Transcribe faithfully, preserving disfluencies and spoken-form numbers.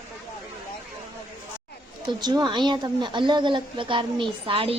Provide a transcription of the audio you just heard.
તો જો, અહીંયા તમને અલગ અલગ પ્રકારની સાડી.